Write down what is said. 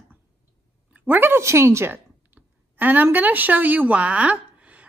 We're going to change it, and I'm going to show you why.